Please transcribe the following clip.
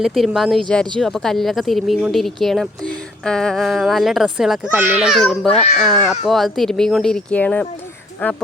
തിരുമ്പാമെന്ന് വിചാരിച്ചു. അപ്പോൾ കല്ലിലൊക്കെ തിരുമ്പിയും കൊണ്ടിരിക്കുകയാണ്. നല്ല ഡ്രസ്സുകളൊക്കെ കല്ലിലും തിരുമ്പുക. അപ്പോൾ അത് തിരുമ്പിക്കൊണ്ടിരിക്കുകയാണ്. അപ്പോൾ.